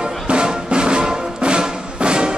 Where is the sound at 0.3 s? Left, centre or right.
Right.